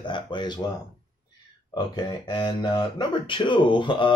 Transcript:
That way as well. Okay, and number two,